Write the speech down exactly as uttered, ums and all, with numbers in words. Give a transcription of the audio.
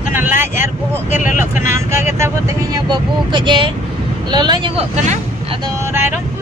ᱠᱟᱱᱟ ᱞᱟᱡ ᱟᱨ ᱵᱚᱦᱚᱜ ᱜᱮ ᱞᱚᱞᱚᱜ ᱠᱟᱱᱟ ᱚᱱᱠᱟ ᱜᱮ ᱛᱟᱵᱚ ᱛᱮᱦᱮᱧ ᱵᱟᱹᱵᱩ ᱠᱟᱹᱡ ᱮ ᱞᱚᱞᱚ ᱧᱚᱜᱚᱜ ᱠᱟᱱᱟ। ᱟᱫᱚ ᱨᱟᱭᱨᱚᱝᱯᱩᱨ।